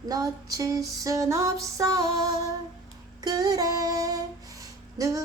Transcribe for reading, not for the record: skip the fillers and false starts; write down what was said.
놓칠 순 없어. 그래.